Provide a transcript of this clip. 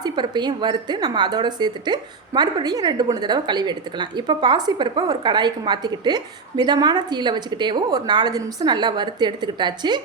பாசிப்பருப்பையும் வறுத்து நம்ம அதோட சேர்த்துட்டு மறுபடியும் 2-3 தடவை கழுவி எடுத்துக்கலாம். இப்போ பாசிப்பருப்பை ஒரு கடாய்க்கு மாற்றிக்கிட்டு மிதமான தீயில வச்சுக்கிட்டேவும் ஒரு 4-5 நிமிஷம் நல்லா வறுத்து எடுத்துக்கிட்டாச்சு.